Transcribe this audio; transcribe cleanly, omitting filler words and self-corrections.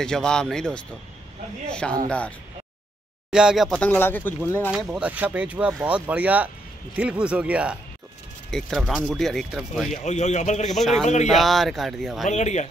जवाब नहीं दोस्तों, शानदार। आ गया पतंग लड़ा के, कुछ बोलने का नहीं, बहुत अच्छा पेच हुआ, बहुत बढ़िया, दिल खुश हो गया। एक तरफ राउंड गुड्डी और एक तरफ शानदार काट दिया भाई।